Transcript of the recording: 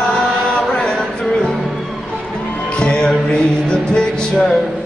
I ran through, carry the picture.